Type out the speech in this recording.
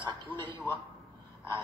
क्यों नहीं हुआ?